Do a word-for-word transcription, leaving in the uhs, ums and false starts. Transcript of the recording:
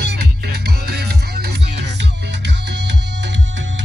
That's how you check the, the computer.